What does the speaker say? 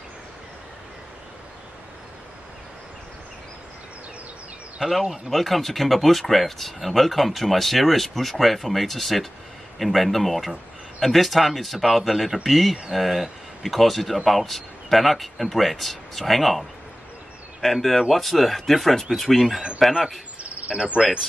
Hello and welcome to Kimber Bushcraft, and welcome to my series Bushcraft from A to Z in random order. And this time it's about the letter B, because it's about bannock and bread. So hang on. And what's the difference between a bannock and a bread?